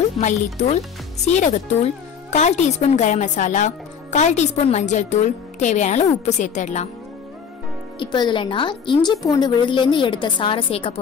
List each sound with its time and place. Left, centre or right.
0.2 s speech: left
8.0 s a woman's voice: centre